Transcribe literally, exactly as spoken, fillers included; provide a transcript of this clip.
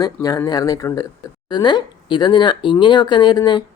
ഞാൻ നേർന്നിട്ടുണ്ട്. ഇതെന്ന് ഇതെന്തിനാ ഇങ്ങനെയൊക്കെ നേരുന്നേ?